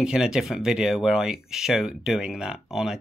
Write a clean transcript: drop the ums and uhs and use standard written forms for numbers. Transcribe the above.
In a different video where I show doing that on a